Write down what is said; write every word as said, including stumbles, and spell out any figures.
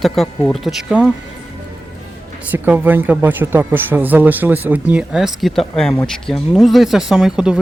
Така курточка. Цікавенька, бачу, також залишились одні ески та емочки. Ну, здається, самий ходовий.